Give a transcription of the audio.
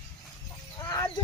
આજ.